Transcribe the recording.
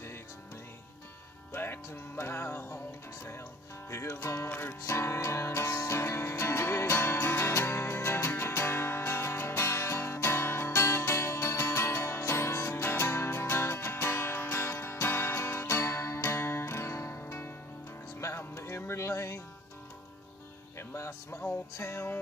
Takes me back to my hometown, Heaven, Tennessee. Tennessee. 'Cause my memory lane and my small town.